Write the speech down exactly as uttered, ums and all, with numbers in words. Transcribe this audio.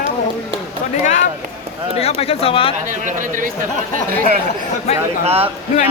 สวัสดีครับ สวัสดีครับไมเคิลสวัสดิ์ สวัสดีครับ เหนื่อย.